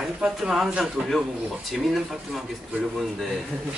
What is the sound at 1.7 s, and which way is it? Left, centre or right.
Speech, centre.